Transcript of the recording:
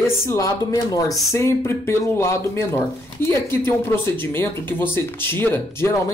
Esse lado menor, sempre pelo lado menor. E aqui tem um procedimento que você tira, geralmente.